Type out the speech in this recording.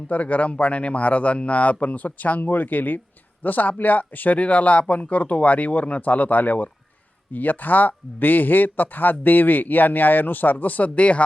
नंतर गरम पाण्याने महाराजांना आपण स्वच्छ आंघोळ केली. जसं आपल्या शरीराला आपण करतो वारीवरनं चालत आल्यावर, यथा देहे तथा देवे या न्यायानुसार जसं देह.